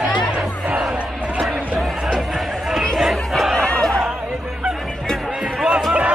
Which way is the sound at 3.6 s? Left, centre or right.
Centre.